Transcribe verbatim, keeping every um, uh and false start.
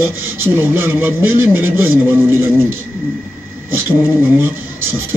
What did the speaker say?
Soki na kolala na mabele, me nayebi kaka na banolela mingi, parce que moni mama, ça fait.